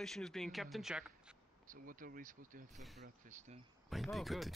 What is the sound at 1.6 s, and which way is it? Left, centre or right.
Speech, right.